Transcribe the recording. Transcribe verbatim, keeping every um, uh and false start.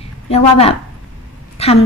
เรียกว่าแบบ ทำ